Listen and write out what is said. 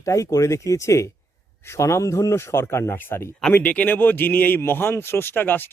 তাই করে দেখিয়েছে স্বনামধন্য সরকার নার্সারি। আমি ডেকে নেব যিনি এই মহান স্রষ্টা গাছটি।